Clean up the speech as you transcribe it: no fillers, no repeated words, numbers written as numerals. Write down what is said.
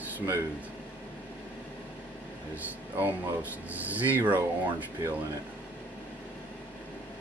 Smooth. There's almost zero orange peel in it.